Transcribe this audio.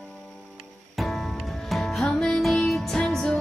How many times do